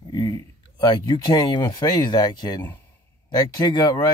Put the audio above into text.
You can't even faze that kid. That kid got right.